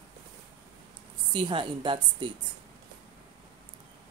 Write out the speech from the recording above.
See her in that state.